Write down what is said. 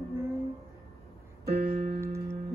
(no speech)